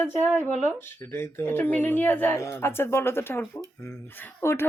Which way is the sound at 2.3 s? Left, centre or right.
Left.